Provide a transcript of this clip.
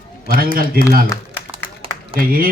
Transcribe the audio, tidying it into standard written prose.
వరంగల్ జిల్లాలో. ఇక ఏ